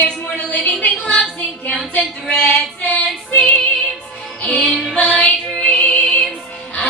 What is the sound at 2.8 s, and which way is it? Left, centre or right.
Female singing, left.